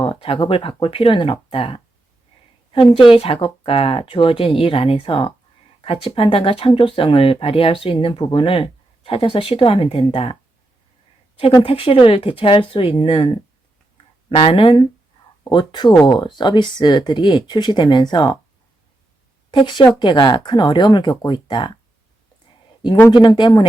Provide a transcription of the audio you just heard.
작업을 바꿀 필요는 없다. 현재의 작업과 주어진 일 안에서 가치 판단과 창조성을 발휘할 수 있는 부분을 찾아서 시도하면 된다. 최근 택시를 대체할 수 있는 많은 O2O 서비스들이 출시되면서 택시업계가 큰 어려움을 겪고 있다. 인공지능 때문에.